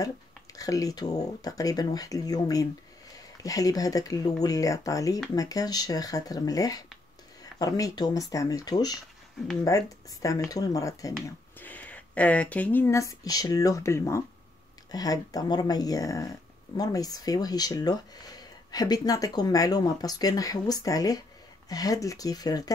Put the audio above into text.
خليته تقريبا واحد اليومين. الحليب هذاك الأول اللي عطالي ما كانش خاطر مليح، رميته ما استعملتوش، من بعد استعملته المرة الثانية. كاينين الناس يشلوه بالماء هكذا مور ما يصفيوه يشلوه. حبيت نعطيكم معلومة parce que أنا حوست عليه هاد الكيفير.